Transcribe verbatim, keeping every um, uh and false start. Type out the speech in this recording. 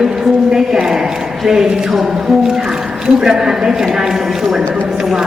ลูกทุ่งได้แก่ เพลงชมทุ่งค่ะ ผู้ประพันธ์ได้แก่นายสมส่วนพรหมสว่าง